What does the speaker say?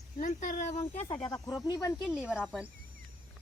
नंतर मग त्यासाठी आता खुरपणी पण केली बरं आपण.